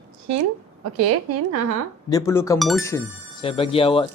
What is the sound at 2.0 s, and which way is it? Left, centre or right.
Speech, centre.